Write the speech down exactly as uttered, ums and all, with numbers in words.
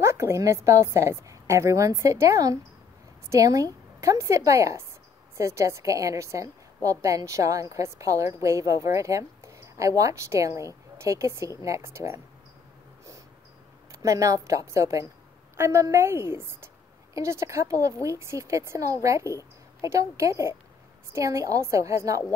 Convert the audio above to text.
Luckily, Miss Bell says, "Everyone sit down." "Stanley, come sit by us," says Jessica Anderson, while Ben Shaw and Chris Pollard wave over at him. I watch Stanley take a seat next to him. My mouth drops open. I'm amazed. In just a couple of weeks, he fits in already. I don't get it. Stanley also has not